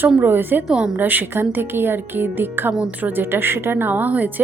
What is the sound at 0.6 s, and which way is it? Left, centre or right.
Speech, centre.